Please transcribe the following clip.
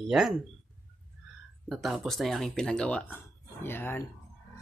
Yan. Natapos na yung aking pinagawa. Yan.